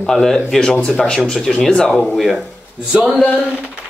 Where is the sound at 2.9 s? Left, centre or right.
Centre.